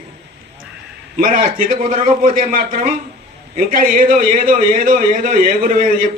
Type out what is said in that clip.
మరి ఆ స్థితి కుదరకపోతే మాత్రం ఇంకా ఏదో ఏదో ఏదో ఏదో ఏ గురువు ఏం.